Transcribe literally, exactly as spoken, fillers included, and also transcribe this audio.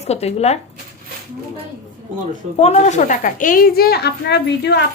কত এগুলার? পনেরোশো। পনেরোশো টাকা। এই যে আপনারা ভিডিও।